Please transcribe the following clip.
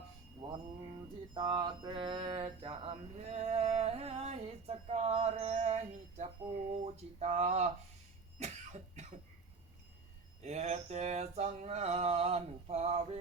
vanditā te ca amhehi sakkārehi ca pūjitā. Etesaṃ ānubhāvena